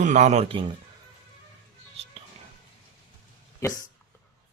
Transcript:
Non working. S.